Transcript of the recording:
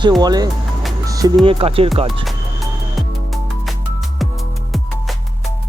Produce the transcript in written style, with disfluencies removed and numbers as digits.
ওয়ালে সিলিংয়ে কাচের কাজ।